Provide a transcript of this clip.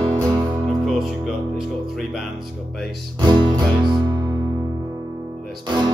And of course it's got three bands, it's got bass, bass, less bass.